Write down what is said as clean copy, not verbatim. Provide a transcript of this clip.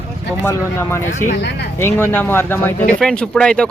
బొమ్మలు కొందాం అనేసి. ఏం కొందామో అర్థమవుతుంది ఫ్రెండ్స్. ఇప్పుడైతే.